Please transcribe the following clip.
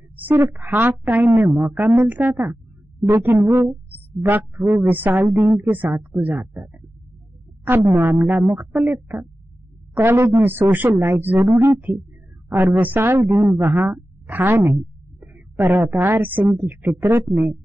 सिर्फ half time में मौका मिलता था, लेकिन वो वक्त वो विसालदीन के साथ गुजारता था। अब मामला मुख्तलिफ था। कॉलेज में सोशल लाइफ जरूरी थी और विसालदीन वहां था नहीं। पर अवतार सिंह की फितरत में।